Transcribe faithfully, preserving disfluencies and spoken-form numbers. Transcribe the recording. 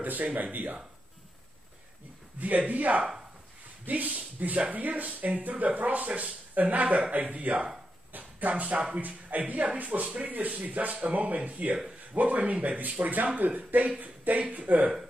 The same idea. The idea, this disappears, and through the process, another idea comes up, which idea which was previously just a moment here. What do I mean by this? For example, take, take uh,